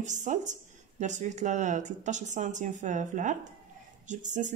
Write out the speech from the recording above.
فصلت درت فيه 13 سنتيم في العرض. جبت السلسلة.